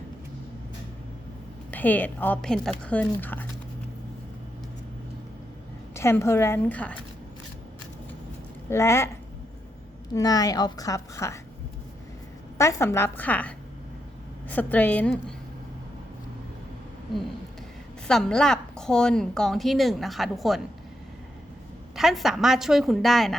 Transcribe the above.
Page of Pentacle ค่ะ Temperance ค่ะ และ Nine of Cups ค่ะ ใต้สำรับค่ะ Strength สำหรับคนกองที่1นะคะทุกคน ท่านสามารถช่วยคุณได้นะ